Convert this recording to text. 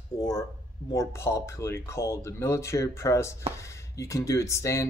or more popularly called the military press. You can do it standing.